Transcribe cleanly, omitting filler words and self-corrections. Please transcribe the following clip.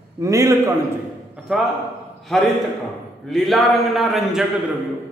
નીલકણ છે અથવા હરિતકણ, લીલા રંગના રંજક દ્રવ્યો.